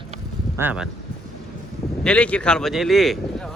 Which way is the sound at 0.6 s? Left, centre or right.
Centre.